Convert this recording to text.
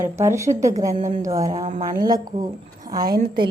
పరిశుద్ధ గ్రంథం ద్వారా మనలకు ఆయన.